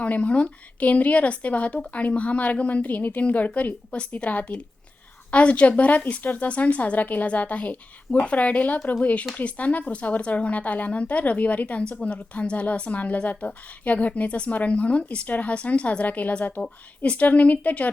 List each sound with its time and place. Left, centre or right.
0.0 s a woman's voice: left